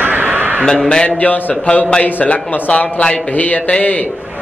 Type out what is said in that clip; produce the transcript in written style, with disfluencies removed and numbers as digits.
មិនមែនយកសភៅ3សន្លឹកមកសងថ្លៃពហិទេ។